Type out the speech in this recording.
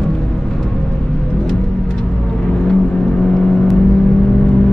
(no speech)